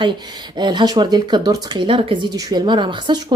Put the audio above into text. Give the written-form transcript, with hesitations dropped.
ال hachoir ديالك كدور ثقيلة راه كتزيدي شوية الماء، راه ما خصهاش تكون.